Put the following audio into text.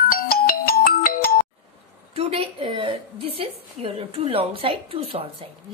Today, this is your two long side, two short side.